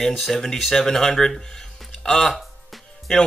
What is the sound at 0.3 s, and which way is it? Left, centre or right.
Speech, centre.